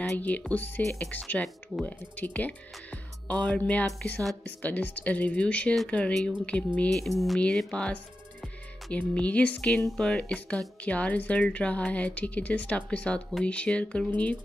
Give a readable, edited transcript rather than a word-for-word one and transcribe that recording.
ये उससे एक्सट्रैक्ट हुआ है, ठीक है। और मैं आपके साथ इसका just review share कर रही हूँ कि मेरे पास या मेरी स्किन पर इसका क्या रिज़ल्ट रहा है, ठीक है। जस्ट आपके साथ वही शेयर करूँगी।